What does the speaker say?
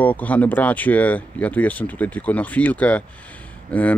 Kochany bracie, ja tu jestem tutaj tylko na chwilkę.